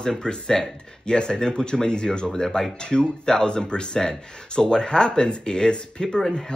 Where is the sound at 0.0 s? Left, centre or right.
Left.